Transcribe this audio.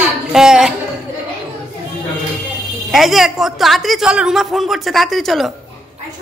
হ্যাঁ, এই যে তাড়াতাড়ি চলো, রুমা ফোন করছে, তাড়াতাড়ি চলো।